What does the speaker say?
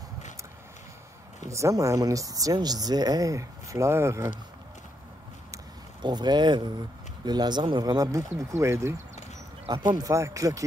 Je disais à mon esthéticienne, je disais, hey, Fleur, pour vrai, le laser m'a vraiment beaucoup, beaucoup aidé à pas me faire cloquer.